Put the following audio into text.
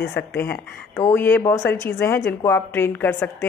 दे सकते हैं। तो ये बहुत सारी चीज़ें हैं जिनको आप ट्रेन कर सकते।